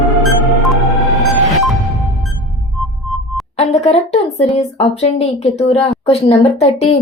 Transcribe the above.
And the correct answer is option D Keturah. Question number 13.